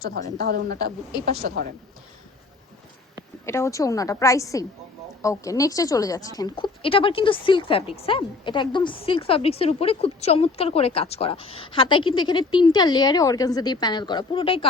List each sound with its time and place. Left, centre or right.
0.0 s a woman's voice: right
3.4 s a woman's voice: centre